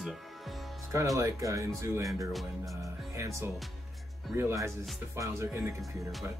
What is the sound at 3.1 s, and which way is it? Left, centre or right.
Speech, right.